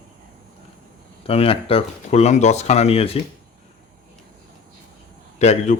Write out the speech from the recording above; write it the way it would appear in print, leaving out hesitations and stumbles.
তো আমি একটা খুললাম, 10খানা নিয়েছি। ট্যাগজু।